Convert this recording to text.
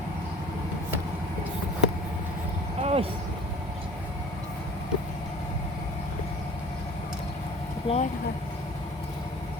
เอ้ย เรียบร้อยนะคะ